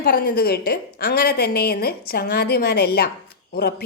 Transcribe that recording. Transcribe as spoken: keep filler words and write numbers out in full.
പറഞ്ഞത് കേട്ട് അങ്ങനെ തന്നെയെന്ന് ചങ്ങാതിമാരെല്ലാം ഉറപ്പി.